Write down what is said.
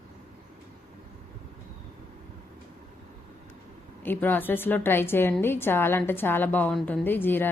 ఈ ప్రాసెస్లో ట్రై చేయండి, చాలా అంటే చాలా బాగుంటుంది జీరా.